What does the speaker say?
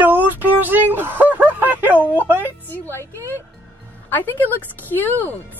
Nose piercing? Mariah, what? Do you like it? I think it looks cute.